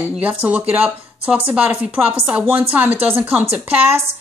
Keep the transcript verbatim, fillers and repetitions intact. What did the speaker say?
You have to look it up. Talks about if you prophesy one time, it doesn't come to pass.